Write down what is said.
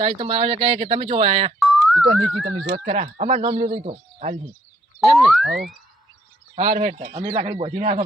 તો મારા કહે કે તમે જો આયા. ઈ તો નીકી તમે જોત ખરા, અમાર નામ લેજો ઈ તો હાલથી. એમ ને? હવ. હારું હેડ તાર. અમે એટલા ખાલી બધી નાખો.